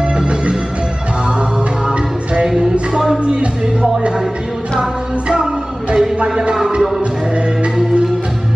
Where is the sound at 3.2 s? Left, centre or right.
Right.